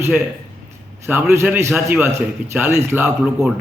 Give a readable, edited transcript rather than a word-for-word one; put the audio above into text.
છે, સાંભળ્યું છે નહીં, સાચી વાત છે કે 40 લાખ લોકો.